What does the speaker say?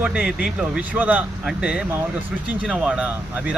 ఇంకోటి దీంట్లో విశ్వద అంటే మామూలుగా సృష్టించిన వాడా.